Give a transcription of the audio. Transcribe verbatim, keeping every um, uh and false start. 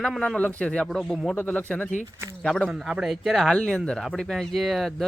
નાનામાં નાનો લક્ષ્ય છે આપણો, બહુ મોટો તો લક્ષ્ય નથી કે આપણે આપણે અત્યારે હાલની અંદર આપણી પાસે જે દસ.